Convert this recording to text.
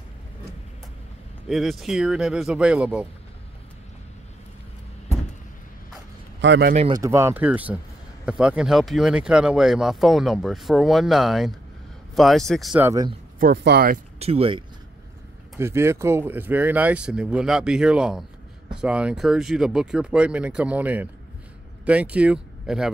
It is here and it is available. Hi, my name is Devon Pearson. If I can help you any kind of way, my phone number is 419-567-4528. This vehicle is very nice and it will not be here long. So I encourage you to book your appointment and come on in. Thank you and have